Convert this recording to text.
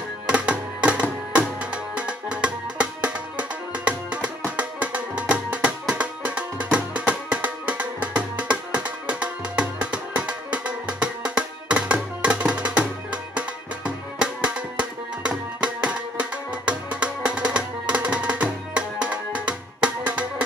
(no speech)